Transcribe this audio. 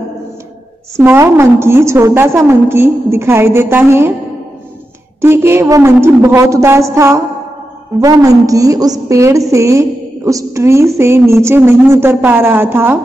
Small monkey, छोटा सा monkey दिखाई देता है। ठीक है, वह मंकी बहुत उदास था। वह मंकी उस पेड़ से, उस ट्री से नीचे नहीं उतर पा रहा था।